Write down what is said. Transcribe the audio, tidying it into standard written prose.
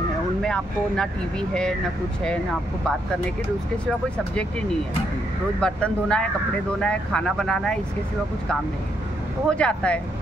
उनमें आपको ना टीवी है, ना कुछ है, ना आपको बात करने के लिए, उसके सिवा कोई सब्जेक्ट ही नहीं है। रोज़ बर्तन धोना है, कपड़े धोना है, खाना बनाना है, इसके सिवा कुछ काम नहीं है, तो हो जाता है।